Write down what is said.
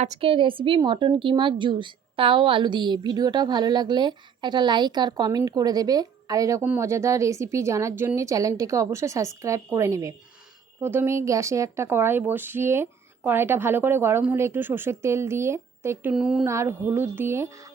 আজকের recipe mutton কিমার juice, তাও আলু দিয়ে। ভিডিওটা ভালো লাগলে একটা লাইক আর কমেন্ট করে দেবে, আর এরকম মজাদার রেসিপি জানার জন্যে চ্যানেলটিকে অবশ্যই সাবস্ক্রাইব করে নেবে। প্রথমে গ্যাসে একটা কড়াই বসিয়ে কড়াইটা ভালো করে গরম হলে একটু সর্ষের তেল দিয়ে, তো একটু নুন আর হলুদ দিয়ে।